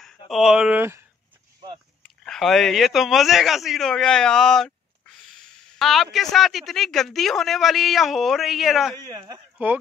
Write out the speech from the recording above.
और हाय, ये तो मजे का सीन हो गया यार। आपके साथ इतनी गंदी होने वाली है या हो रही है? हो।